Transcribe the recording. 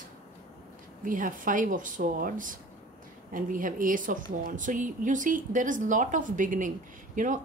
We have Five of Swords, and we have Ace of Wands. So you see, there is a lot of beginning. You know,